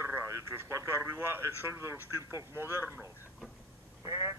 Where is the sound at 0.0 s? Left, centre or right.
Right.